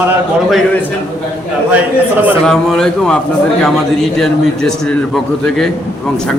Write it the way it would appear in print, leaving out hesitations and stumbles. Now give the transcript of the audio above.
আমার বড় ভাই রয়েছেন। ভাই, আসসালামু আলাইকুম। আসসালামু আলাইকুম। আপনাদেরকে আমাদের ইট অ্যান্ড মিট রেস্টুরেন্টের পক্ষ থেকে এবং।